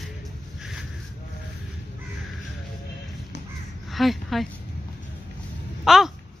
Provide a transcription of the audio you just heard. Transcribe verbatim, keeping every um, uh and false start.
हाय हाय आ।